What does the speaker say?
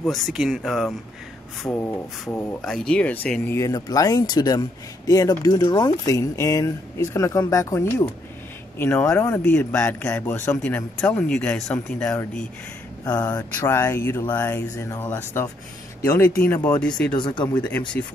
People are seeking for ideas, and you end up lying to them. They end up doing the wrong thing, and it's gonna come back on you. You know, I don't want to be a bad guy, but something I'm telling you guys, something that I already try, utilize, and all that stuff. The only thing about this, it doesn't come with the MC4.